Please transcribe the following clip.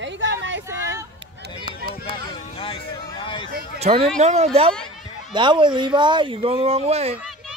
There you go, Mason. Go back with it. Nice, nice. Turn it. No, that way, Levi. You're going the wrong way.